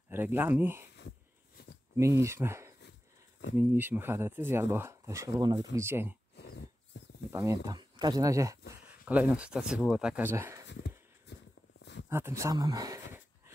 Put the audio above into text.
Reglami. Zmieniliśmy chyba decyzję, albo to już chyba było na drugi dzień. Nie pamiętam. W każdym razie kolejną sytuacją była taka, że na tym samym